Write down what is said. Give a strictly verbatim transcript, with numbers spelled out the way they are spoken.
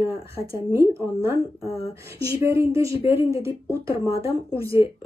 Хотя мин аннан җибәр инде, җибәр инде дип утырмадым. Үзе.